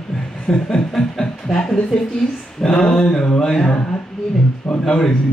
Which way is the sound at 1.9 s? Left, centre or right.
Left.